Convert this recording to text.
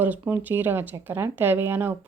ஒரு ஸ்பூன் சீரகம் சேர்க்குறேன். தேவையான உப்பு.